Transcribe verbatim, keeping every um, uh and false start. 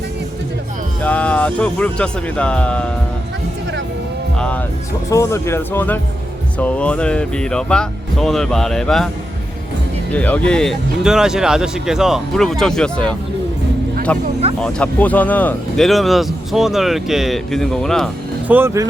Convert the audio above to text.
야, 저 불 붙였습니다. 사진 찍으라고. 아, 소, 소원을 빌어, 소원을? 소원을 빌어봐. 소원을 말해봐. 예, 여기 운전하시는 아저씨께서 불을 붙여주셨어요. 잡, 어, 잡고서는 내려오면서 소원을 이렇게 비는 거구나. 소원 빌.